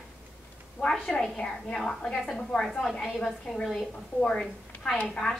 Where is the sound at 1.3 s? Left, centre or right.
Centre.